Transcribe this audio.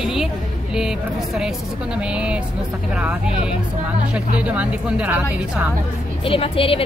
Le professoresse secondo me sono state brave, insomma hanno scelto delle domande ponderate, diciamo. E le materie ve